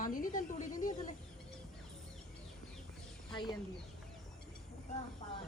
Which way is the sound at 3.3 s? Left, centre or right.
Centre.